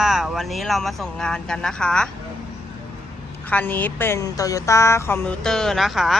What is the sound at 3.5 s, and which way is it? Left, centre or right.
Speech, centre.